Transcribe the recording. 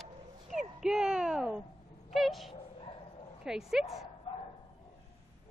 Good girl. Keish. Okay, sit.